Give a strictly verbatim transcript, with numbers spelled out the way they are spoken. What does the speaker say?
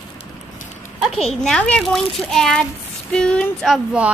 Okay, now we are going to add spoons of water.